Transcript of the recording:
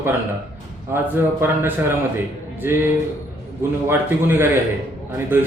परांडा. आज परांडा शहरामध्ये जे वाढती गुन्हेगारी आहे आणि दहशत.